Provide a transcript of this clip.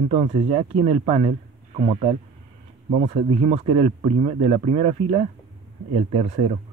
Entonces ya aquí en el panel como tal, dijimos que era el de la primera fila, el tercero.